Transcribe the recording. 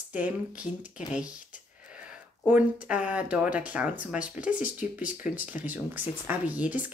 dem Kind gerecht. Und da der Clown zum Beispiel, das ist typisch künstlerisch umgesetzt, aber jedes